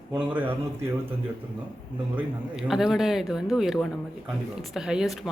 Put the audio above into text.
போன முறை 675 எடுத்திருந்தோம். இந்த முறை நாங்கள் அதை விட இது வந்து உயர்வான மதிப்பெண். கண்டிப்பாக. It's the highest.